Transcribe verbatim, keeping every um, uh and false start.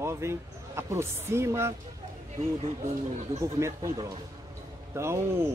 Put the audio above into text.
Jovem aproxima do, do, do, do envolvimento com droga. Então,